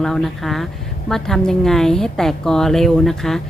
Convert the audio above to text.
เรานะคะ ว่าทำยังไงให้แตกกอเร็วนะคะ